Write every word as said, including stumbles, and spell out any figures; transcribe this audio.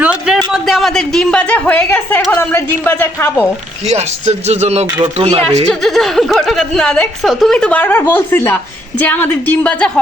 রোদ্রের মধ্যে আমাদের ডিম ভাজা হয়ে গেছে, এখন আমরা ডিম ভাজা খাবো। কি আশ্চর্যজনক ঘটনা কি রে। আশ্চর্যজনক ঘটনা না দেখছো? তুমি তো বারবার বলছিলা যে আমাদের ডিম ভাজা।